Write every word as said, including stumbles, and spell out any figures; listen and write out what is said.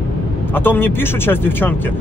А то мне пишут сейчас девчонки.